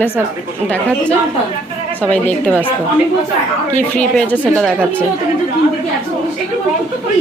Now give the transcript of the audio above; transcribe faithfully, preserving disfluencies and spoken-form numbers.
সব দেখাচ্ছে, সবাই দেখতে ব্যস্ত, কি ফ্রি পেয়েছে সেটা দেখাচ্ছে।